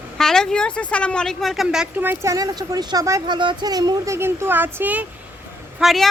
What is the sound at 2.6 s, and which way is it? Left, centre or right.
Speech, right.